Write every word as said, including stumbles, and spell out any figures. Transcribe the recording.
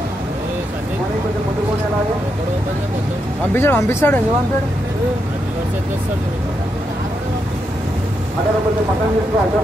పంపించాడు పంపిస్తాడు, ఎందుకు పంపాడు?